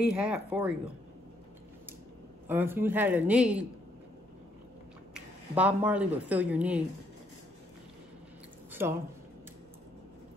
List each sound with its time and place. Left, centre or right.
0.0 s speech: centre
2.4 s speech: centre
5.1 s speech: centre
8.8 s speech: centre